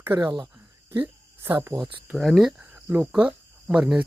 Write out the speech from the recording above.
शेतकऱ्याला की साप वाचतोय आणि लोक मरण्याची.